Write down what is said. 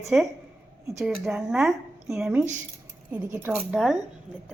আছে এঁচোড়ের ডালনা নিরামিষ, এদিকে টক ডাল দেখতে।